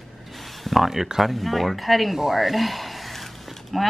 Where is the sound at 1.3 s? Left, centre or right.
Centre.